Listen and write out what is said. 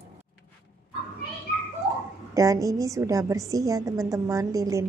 Dan ini sudah bersih ya teman-teman lilin.